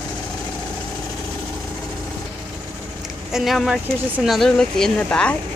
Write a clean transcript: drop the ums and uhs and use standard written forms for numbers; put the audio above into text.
And now, Mark, here's just another look in the back.